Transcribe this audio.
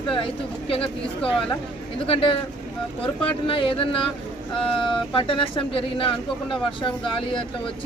రైతు ముఖ్యంగా తీసుకోవాలా. ఎందుకంటే పొరపాటున ఏదన్నా పంట నష్టం జరిగినా, అనుకోకుండా వర్షం గాలి అట్లా వచ్చి.